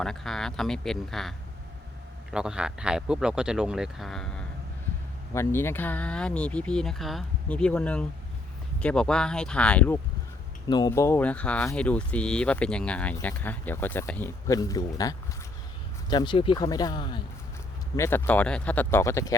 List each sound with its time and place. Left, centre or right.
0.0 s speech: centre
2.3 s speech: centre
10.7 s speech: centre